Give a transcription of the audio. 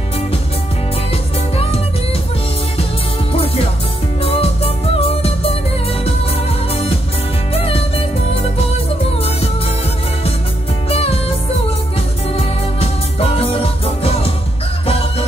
Porquê?